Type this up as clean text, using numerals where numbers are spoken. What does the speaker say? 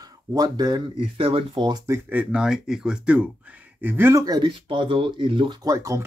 What then is 74689 equals 2? If you look at this puzzle, it looks quite complex.